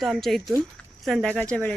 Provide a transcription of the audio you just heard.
आमच्या इथून संध्याकाळच्या वेळेला.